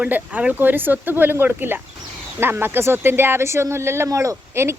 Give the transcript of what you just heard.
അവൾക്ക് ഒരു സ്വത്ത് പോലും കൊടുക്കില്ല. നമുക്ക് സ്വത്തിന്റെ ആവശ്യമൊന്നുമില്ലല്ലോ മോളു. എനിക്ക്.